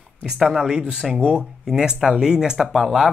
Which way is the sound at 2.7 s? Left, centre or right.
Centre.